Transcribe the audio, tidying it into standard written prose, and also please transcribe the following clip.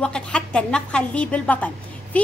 الوقت حتى النفخة اللي بالبطن. في.